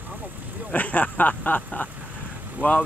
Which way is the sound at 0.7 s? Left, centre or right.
Left.